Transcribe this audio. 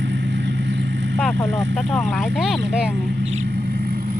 ป้าเขาหลอบตะทองหลายแท้มือแดงนี่